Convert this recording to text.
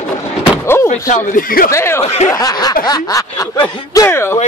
Oh, fatality. Damn. Damn.